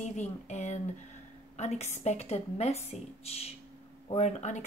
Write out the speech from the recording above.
Receiving an unexpected message or an